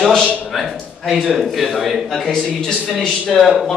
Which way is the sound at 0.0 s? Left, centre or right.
Centre.